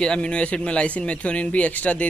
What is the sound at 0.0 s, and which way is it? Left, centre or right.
A man's voice, centre.